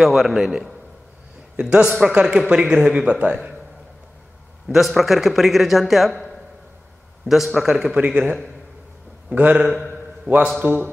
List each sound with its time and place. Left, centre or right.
0.0 s a man's voice: centre
4.6 s speech: centre
7.2 s a man's voice: centre
8.0 s a man's voice: right